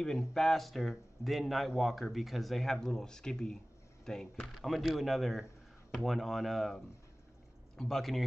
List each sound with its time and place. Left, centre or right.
0.3 s speech: centre